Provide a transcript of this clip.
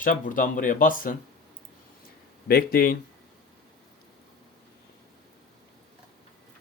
Buradan buraya basın. Bekleyin.